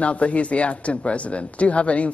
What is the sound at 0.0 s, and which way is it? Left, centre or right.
Speech, left.